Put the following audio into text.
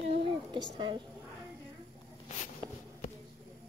Work this time.